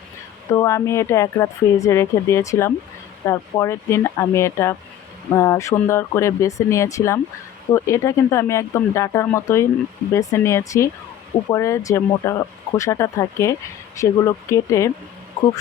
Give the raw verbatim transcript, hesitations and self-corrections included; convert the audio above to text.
তো আমি এটা এক রাত ফ্রিজে রেখে দিয়েছিলাম। তার পরের দিন আমি এটা সুন্দর করে বেছে নিয়েছিলাম। তো এটা কিন্তু আমি একদম ডাটার মতোই বেছে নিয়েছি। উপরে যে মোটা খোসাটা থাকে সেগুলো কেটে খুব।